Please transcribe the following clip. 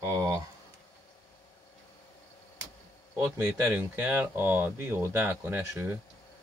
A potméterünkkel a diódákon eső.